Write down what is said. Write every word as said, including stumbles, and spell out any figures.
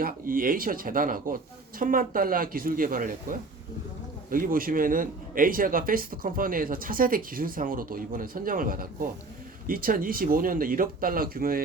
이 에이셔 재단하고 천만 달러 기술 개발을 했고요. 여기 보시면은 에이시아가 Fast Company에서 차세대 기술상으로도 이번에 선정을 받았고 이천이십오 년도 일억 달러 규모의.